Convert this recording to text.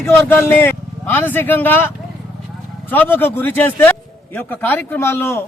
వర్గాల్ని మానసికంగా క్షోభకు గురి చేస్తే ఈ యొక్క కార్యక్రమాల్లో.